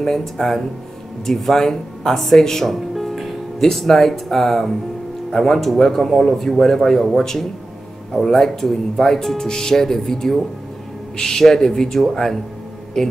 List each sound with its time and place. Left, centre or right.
0.0 s speech: centre